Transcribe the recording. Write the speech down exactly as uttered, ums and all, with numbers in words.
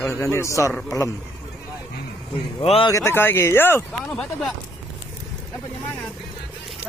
Ini sor pelem. Wah, kita kau iki. Yo. Bang, Mbak, Mbak. Penyemangat.